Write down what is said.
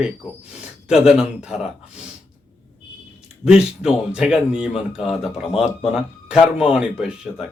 ಬೇಕು. ತದನಂತರ ವಿಷ್ಣು ಜಗನ್ನಿಯಮನಕಾದ ಪರಮಾತ್ಮನ ಕರ್ಮಾಣಿ ಪಶ್ಯತ.